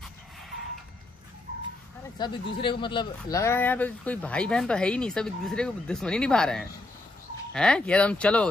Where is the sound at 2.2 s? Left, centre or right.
Centre.